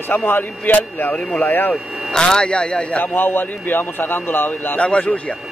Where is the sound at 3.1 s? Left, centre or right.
Left.